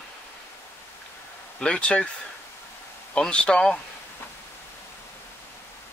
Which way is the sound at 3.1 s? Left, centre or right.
Centre.